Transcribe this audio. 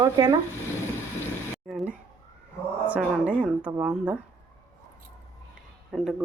ఓకేనా? చూడండి ఎంత బాగుందో. రెండు.